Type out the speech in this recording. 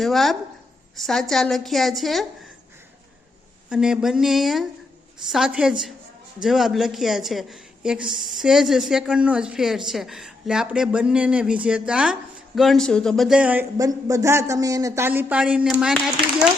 જવાબ સાચા લખ્યા છે અને બંનેએ સાથે જ જવાબ લખ્યા છે. એક સહેજ સેકન્ડનો જ ફેર છે, એટલે આપણે બંનેને વિજેતા ગણશું. તો બધા બધા તમે એને તાલી પાડીને માન આપી દો.